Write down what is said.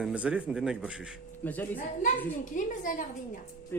Mazal-iten dinna deg Bercic? Mazal-iten. Ma d nekkni mazal-aɣ dinna.